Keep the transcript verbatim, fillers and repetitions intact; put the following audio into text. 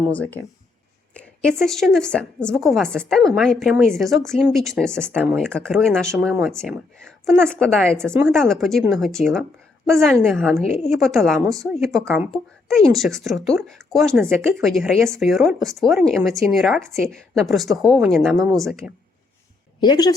Музики. І це ще не все. Звукова система має прямий зв'язок з лімбічною системою, яка керує нашими емоціями. Вона складається з мигдалеподібного тіла, базальних ганглій, гіпоталамусу, гіпокампу та інших структур, кожна з яких відіграє свою роль у створенні емоційної реакції на прослуховування нами музики. Як же